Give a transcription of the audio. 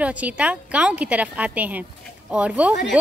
और चीता गांव की तरफ आते हैं और वो।